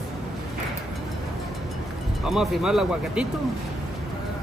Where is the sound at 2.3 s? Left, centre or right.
Centre.